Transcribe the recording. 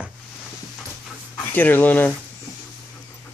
Get her, Luna.